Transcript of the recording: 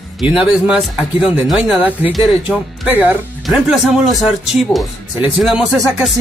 Y una vez más, aquí donde no hay nada, clic derecho, pegar, reemplazamos los archivos, seleccionamos esa casilla.